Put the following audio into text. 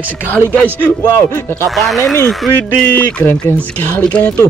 Sekali guys. Wow, kakak panen nih. Widih, keren-keren sekali kayaknya tuh.